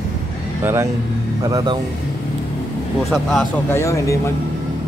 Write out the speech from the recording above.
Parang para daw pusa't aso kayo, hindi mag.